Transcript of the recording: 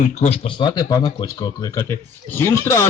Кош послати, пана Коцького кликати. Всім страшно.